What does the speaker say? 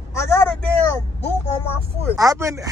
I got a damn boot on my foot. I've been